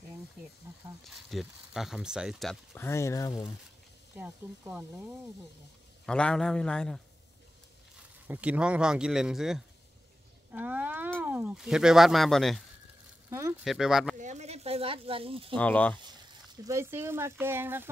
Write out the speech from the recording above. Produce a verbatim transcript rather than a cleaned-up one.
แกงเห็ดนะคะ เด็ดป้าคำใสจัดให้นะครับผม จากลุงก่อนเลยลูก เอาละเอาละไม่เป็นไรนะผมกินห้องทองกินเลนซื้อ อ้าว เฮ็ดไปวัดมาป่ะเนี่ย หืม เฮ็ดไปวัดมา แล้วไม่ได้ไปวัดวันนี้ อ๋อเหรอ ไปซื้อมาแกงแล้วก็